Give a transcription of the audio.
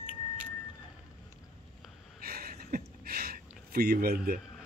Wwin-d.